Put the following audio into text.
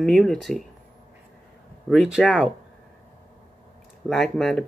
Community. Reach out. Like-minded.